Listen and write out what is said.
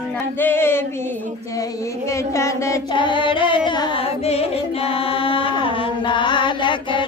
दे बीच इक चंद चढ़दा बिना नालक।